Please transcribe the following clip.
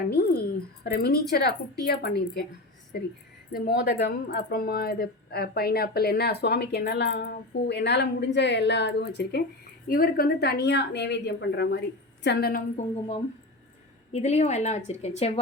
பண்ணி ஒரு மினிச்சராக குட்டியாக பண்ணியிருக்கேன். சரி, இது மோதகம், அப்புறமா இது பைனாப்பிள், என்ன சுவாமிக்கு என்னெல்லாம் பூ என்னால் முடிஞ்ச எல்லா இதுவும் வச்சுருக்கேன். இவருக்கு வந்து தனியாக நைவேத்தியம் பண்ணுற மாதிரி சந்தனம், குங்குமம் இதுலேயும் எல்லாம் வச்சுருக்கேன். செவ்வாய்.